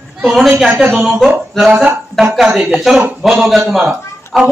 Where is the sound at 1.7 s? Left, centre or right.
Centre.